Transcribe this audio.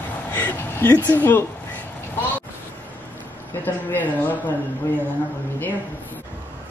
Beautiful. Yo también voy a grabar voy a ganar por el video. Porque...